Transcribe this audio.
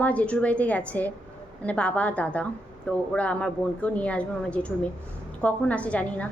আমার জেঠুর বাড়িতে গেছে, মানে বাবা দাদা, তো ওরা আমার বোনকেও নিয়ে আসবে, আমার জেঠুর মেয়ে কখন আসে জানি না।